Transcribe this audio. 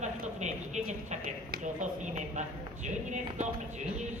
1つ目、2決着、競争水面は12レースの準優。